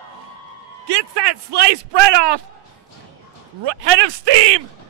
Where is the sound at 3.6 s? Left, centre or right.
Right.